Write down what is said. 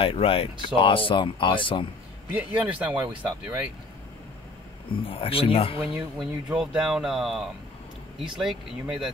Right. So, awesome. You understand why we stopped you, right? No, actually, no. When you drove down East Lake and you made that